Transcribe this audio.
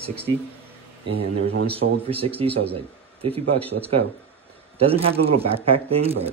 60, and there was one sold for 60, so I was like, 50 bucks, let's go. Doesn't have the little backpack thing, but